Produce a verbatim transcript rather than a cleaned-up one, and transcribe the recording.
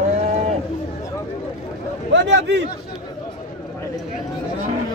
وين يا بي؟